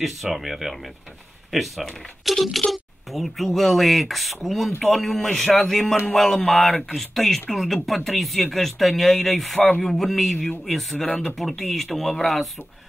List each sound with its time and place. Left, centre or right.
0.0 s speech: centre